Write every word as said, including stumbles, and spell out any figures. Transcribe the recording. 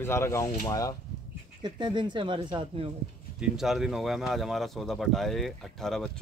सारा गांव घुमाया। कितने दिन से हमारे साथ में हो भाई? तीन चार दिन हो गए। मैं आज हमारा सौदा पटाए अट्ठारह बच्चों।